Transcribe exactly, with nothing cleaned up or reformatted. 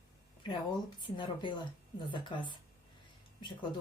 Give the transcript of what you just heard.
Вже голубці наробила на заказ. Вже кладу.